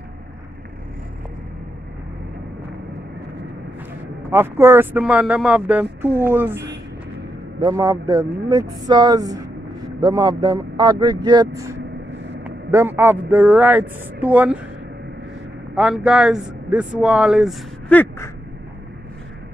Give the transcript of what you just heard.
Of course, the man them have them tools, them have them mixers, them have them aggregates, them have the right stone. And guys, this wall is thick.